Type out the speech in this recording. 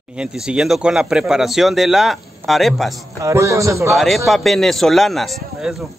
Mi gente, y siguiendo con la preparación de las arepas. Arepas venezolanas. Eso.